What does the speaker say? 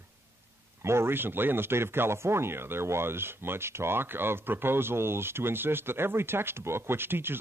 More recently, in the state of California, there was much talk of proposals to insist that every textbook which teaches